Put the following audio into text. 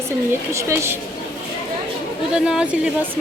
Deseni 75. Bu da Nazilli basma.